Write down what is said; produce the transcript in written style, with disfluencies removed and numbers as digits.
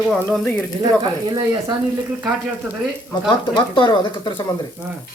ಒಂದೊಂದು ಈ ರೀತಿ ಹಾಕೋದ್ರಿ. ಇಲ್ಲ, ಎಸಾನ್ ಇರ್ಲಿಕ್ಕೆ ಕಾಟ್ ಹೇಳ್ತದ್ರಿ. ಮತ್ತು ಹೊತ್ತು ಹೊತ್ತವ್ರು ಅದಕ್ಕೆ ಹತ್ರ ಸಂಬಂಧ ರೀ. ಹಾಂ.